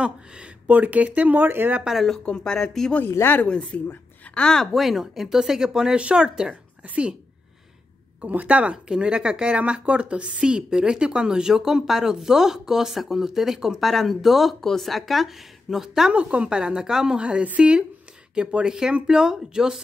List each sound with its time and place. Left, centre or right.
0.7 s speech: right
2.2 s speech: centre
3.1 s speech: left
3.4 s speech: left
4.7 s speech: centre
5.9 s a woman's voice: right
8.2 s a woman's voice: right
8.8 s a woman's voice: centre
16.1 s a woman's voice: right